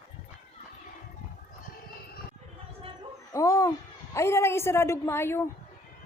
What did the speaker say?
Oh, ay na lang isarado maayo.